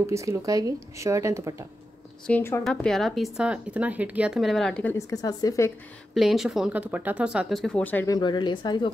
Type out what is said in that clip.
2 piece की look आएगी, shirt and dupatta. Screenshot. इतना प्यारा पीस था, इतना हिट गया था मेरा वाला आर्टिकल। इसके साथ सिर्फ एक प्लेन शिफॉन का दुपट्टा था और साथ में उसके फोर साइड में एम्ब्रॉयडरी लेस आ रही थी।